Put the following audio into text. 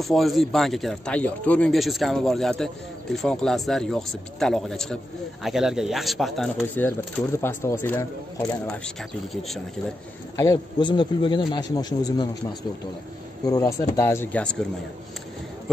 Foizli bank akalar, tayyor. 4500 kami bor deyapti. Telefon qilasizlar, yo'qsa bitta aloqaga chiqib, akalarga yaxshi paxtani qo'ysanglar, bir to'rti pastda olsanglar, qolgani вообще kapiga ketishadi akalar. Agar o'zimda pul bo'lganda mana shu mashina o'zimdan oshmasdi o'rtoqlar. Ko'raverasizlar, даже gaz ko'rmagan.